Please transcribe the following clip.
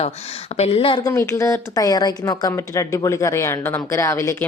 അപ്പോൾ എല്ലാവർക്കും വീട്ടിൽ തയ്യാറാക്കി നോക്കാൻ പറ്റിയൊരു അടിപൊളി കറിയാണ് കേട്ടോ. നമുക്ക് രാവിലേക്ക്.